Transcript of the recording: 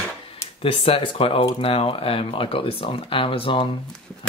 This set is quite old now. I got this on Amazon.